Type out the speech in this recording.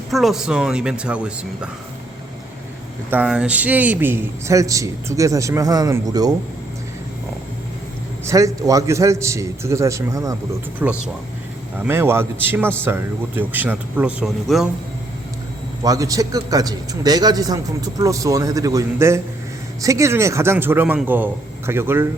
플러스 1 이벤트 하고 있습니다. 일단 CAB 살치 두 개 사시면 하나는 무료, 와규 살치 두 개 사시면 하나 무료 2 플러스 1. 그다음에 와규 치맛살 이것도 역시나 2 플러스 1이고요. 와규 채끝까지 총 4가지 상품 2 플러스 1 해드리고 있는데 3개 중에 가장 저렴한 거 가격을.